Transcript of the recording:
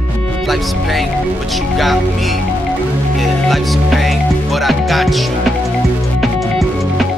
Life's a pain, but you got me. Yeah, life's a pain, but I got you.